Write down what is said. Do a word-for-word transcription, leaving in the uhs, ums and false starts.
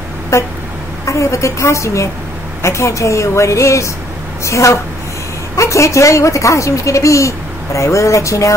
But I don't have a good costume yet. I can't tell you what it is, so I can't tell you what the costume's gonna be, but I will let you know.